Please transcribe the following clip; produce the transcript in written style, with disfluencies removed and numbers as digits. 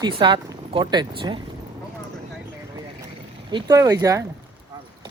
થી 7 કોટેજ છે. એ તોય વહી જાય ને.